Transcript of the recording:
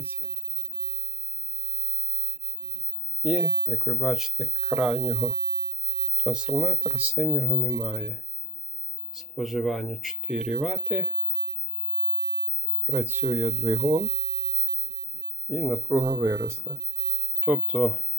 І, як ви бачите, крайнього трансформатора синього немає. Споживання 4 Вт. Працює двигун, і напруга виросла. Тобто